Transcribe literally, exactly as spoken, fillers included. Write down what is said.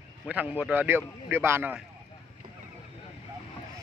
Mỗi thằng một địa địa bàn rồi.